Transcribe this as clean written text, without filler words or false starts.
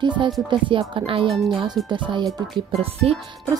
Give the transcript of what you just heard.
Saya sudah siapkan ayamnya, sudah saya cuci bersih. Terus